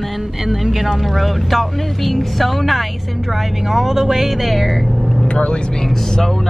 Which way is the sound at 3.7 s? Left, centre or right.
Centre.